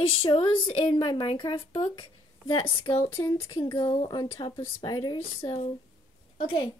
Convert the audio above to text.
It shows in my Minecraft book that skeletons can go on top of spiders, so... Okay.